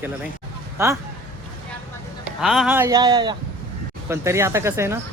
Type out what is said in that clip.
केलं नाही. हा हा हा या या या. पण तरी आता कसं आहे ना.